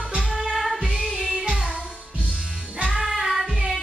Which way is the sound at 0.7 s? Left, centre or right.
Centre.